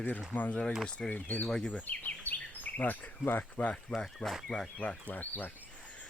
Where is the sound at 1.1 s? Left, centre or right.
Left.